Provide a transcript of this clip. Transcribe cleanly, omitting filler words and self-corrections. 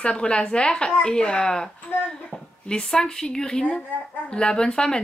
Sabre laser et les 5 figurines, la bonne femme elle